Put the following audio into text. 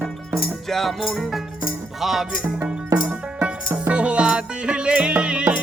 যেমন ভাবে সোয়া দিলে।